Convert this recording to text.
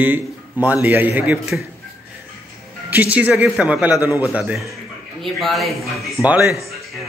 माँ ले आई है गिफ्ट। किस चीज़ का गिफ्ट है, मैं पहला तो बता दे। ये बाले हैं। बाले?